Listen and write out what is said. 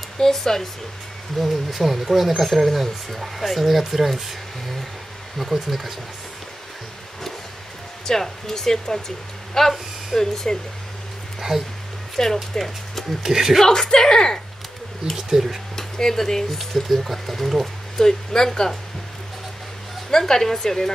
モンスターですよ。そうなんで、これは寝かせられないんですよ。はい。それが辛いんですよね。まあ、こいつ寝かします。じゃあ2000パンチ。あ、うん、2000で。はい。じゃあ6点。受ける。 6点。生きてる。エンドです。生きててよかった。ドロー。と、なんかありますよね。